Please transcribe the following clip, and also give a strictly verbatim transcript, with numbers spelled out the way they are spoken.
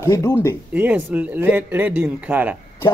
Kidunde. Yes, red, red in color.